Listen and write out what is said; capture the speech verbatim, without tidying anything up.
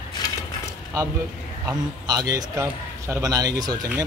अब हम आगे इसका सर बनाने की सोचेंगे।